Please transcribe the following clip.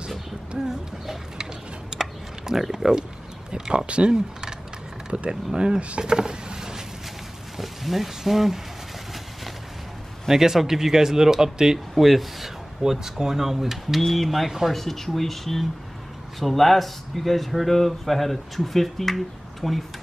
There you go. It pops in. Put that in last. Put the next one. And I guess I'll give you guys a little update with what's going on with me, my car situation. So last you guys heard of, I had a 250 20.